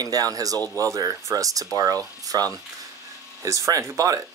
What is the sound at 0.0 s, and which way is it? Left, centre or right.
Speech, right.